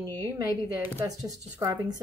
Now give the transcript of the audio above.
New. Maybe that's just describing some.